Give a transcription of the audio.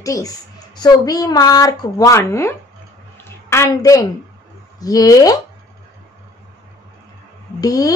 Is. So we mark 1 and then A, D.